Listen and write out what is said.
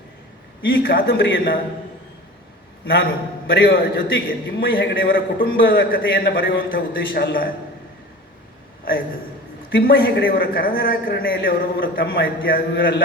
ಈ ಕಾದಂಬರಿಯನ್ನು ನಾನು ಬರೆಯುವ ಜೊತೆಗೆ ತಿಮ್ಮಯ್ಯ ಹೆಗಡೆಯವರ ಕುಟುಂಬದ ಕಥೆಯನ್ನು ಬರೆಯುವಂಥ ಉದ್ದೇಶ ಅಲ್ಲ. ಆಯಿತು. ತಿಮ್ಮಯ್ಯ ಹೆಗಡೆಯವರ ಕರನಿರಾಕರಣೆಯಲ್ಲಿ ಅವರವರ ತಮ್ಮ ಇತ್ಯಾದಿ ಇವರೆಲ್ಲ.